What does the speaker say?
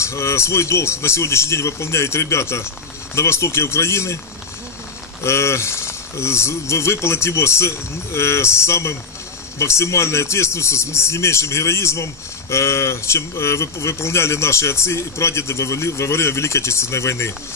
Свой долг на сегодняшний день выполняют ребята на востоке Украины. Выполнить его с самым максимальной ответственностью, с не меньшим героизмом, чем выполняли наши отцы и прадеды во время Великой Отечественной войны.